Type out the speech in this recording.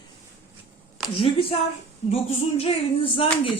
Jüpiter 9. evinizden geçiyor.